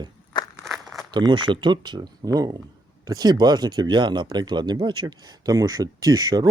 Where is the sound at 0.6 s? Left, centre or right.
Centre.